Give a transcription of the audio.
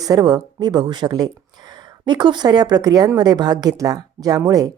सर्व मी बघू शकले. मी खूप साऱ्या प्रक्रियांमध्ये भाग घेतला, ज्यामुळे.